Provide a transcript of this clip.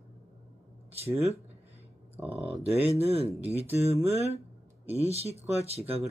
즉, 뇌는 리듬을 인식과 지각을